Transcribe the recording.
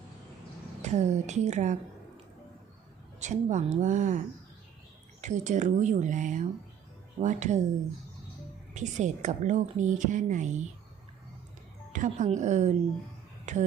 เธอที่รัก ฉันหวังว่า เธอจะรู้อยู่แล้ว ว่าเธอพิเศษกับโลกนี้แค่ไหน ถ้าบังเอิญเธอ